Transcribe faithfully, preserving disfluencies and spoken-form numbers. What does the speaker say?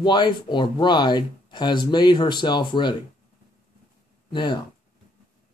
Wife or bride has made herself ready. Now,